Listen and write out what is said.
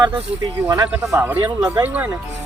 તો છૂટી ગયું. આના કરતા બાવળિયાનું લગાવ્યું હોય ને.